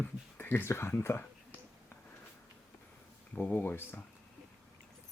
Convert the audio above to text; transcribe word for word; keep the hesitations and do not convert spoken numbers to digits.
되게 좋아한다. 뭐 보고 있어?